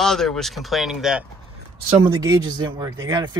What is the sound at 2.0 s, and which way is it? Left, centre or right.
Speech, centre.